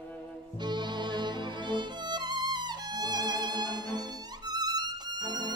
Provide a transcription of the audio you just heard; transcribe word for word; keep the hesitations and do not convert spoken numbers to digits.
(no speech)